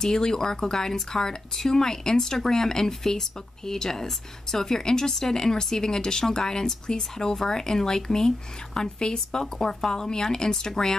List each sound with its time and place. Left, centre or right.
0.0 s speech: centre